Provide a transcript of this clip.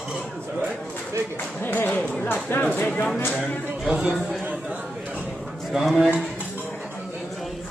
Hey, locked out, hey, Dominic. Joseph, Dominic.